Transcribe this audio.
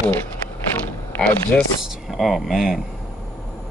I just, oh man.